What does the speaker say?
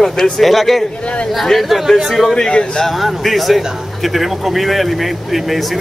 ¿Es la qué? Mientras Delcy Rodríguez dice que tenemos comida y alimento y medicina.